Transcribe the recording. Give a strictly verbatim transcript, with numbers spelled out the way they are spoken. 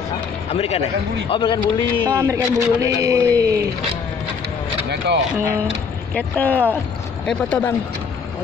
American ya? Oh, American Bully. Oh, American Bully. Neto. Hmm, keto. Eh, foto, Bang.